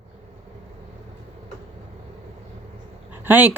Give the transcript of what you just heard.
ให้